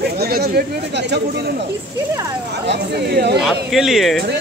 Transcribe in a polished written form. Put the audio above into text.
Wait wait, एक अच्छा photo लेना। किसके लिए आए हो? आपके लिए। आपके लिए।